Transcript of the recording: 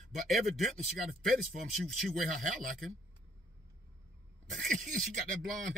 But evidently she got a fetish for him. She wear her hair like him. She got that blonde